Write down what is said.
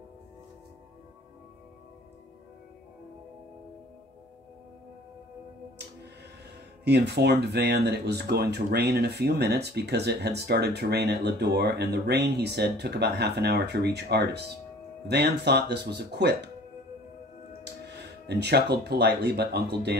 He informed Van that it was going to rain in a few minutes because it had started to rain at Lodore, and the rain, he said, took about half an hour to reach Artis. Van thought this was a quip and chuckled politely, but Uncle Dan